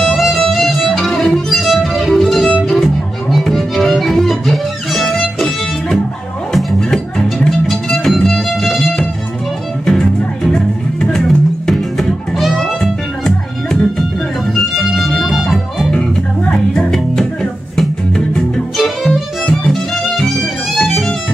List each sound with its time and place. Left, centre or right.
0.0 s music: centre
6.5 s music: centre
13.2 s music: centre
15.9 s music: left
16.7 s music: centre